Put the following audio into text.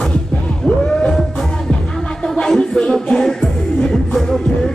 What? I like the way he did that. We tell them get.